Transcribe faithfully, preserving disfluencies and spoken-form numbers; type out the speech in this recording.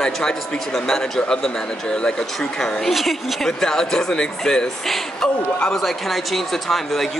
I tried to speak to the manager of the manager, like a true Karen, Yeah. but that doesn't exist. Oh, I was like, can I change the time? They're like, you